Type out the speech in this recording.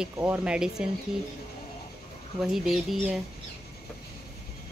एक और मेडिसिन थी वही दे दी है।